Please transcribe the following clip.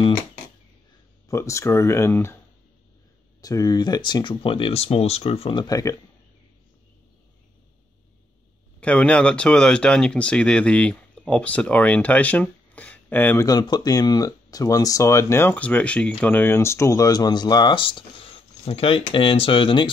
Put the screw in to that central point there, the smallest screw from the packet. Okay, we've now got two of those done. You can see there the opposite orientation, and we're going to put them to one side now because we're actually going to install those ones last. Okay, and so the next